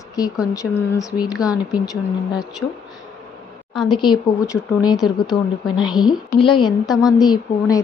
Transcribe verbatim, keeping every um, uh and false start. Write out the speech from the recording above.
కి కొంచెం స్వీట్గా అనిపించి ఉండొచ్చు, అందుకే ఈ పువ్వు చుట్టూనే తిరుగుతూ ఉండిపోయినాయి. మీలో ఎంతమంది ఈ పువ్వునైతే.